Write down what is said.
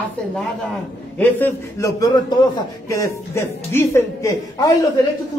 Hace nada. Ese es lo peor de todo, o sea, que dicen que hay los derechos.